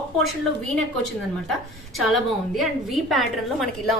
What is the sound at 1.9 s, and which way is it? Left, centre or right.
A woman's voice, centre.